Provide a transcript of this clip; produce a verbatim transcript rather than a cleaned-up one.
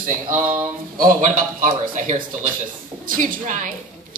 Um, oh, what about the pot roast? I hear it's delicious. Too dry.